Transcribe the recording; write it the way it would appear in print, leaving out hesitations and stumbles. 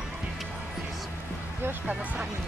Девушка, она сравнила.